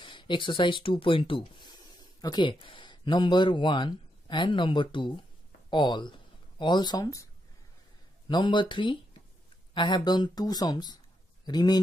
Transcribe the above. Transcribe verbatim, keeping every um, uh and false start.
Exercise two point two. Okay, number one and number two, all, all sums. Number three, I have done two sums remaining.